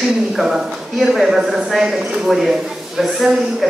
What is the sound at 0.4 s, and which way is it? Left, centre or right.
Speech, centre.